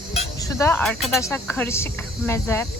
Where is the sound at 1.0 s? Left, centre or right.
Centre.